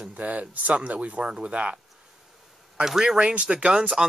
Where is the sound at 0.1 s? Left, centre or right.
Right.